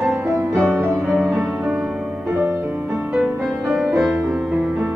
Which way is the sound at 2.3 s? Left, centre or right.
Right.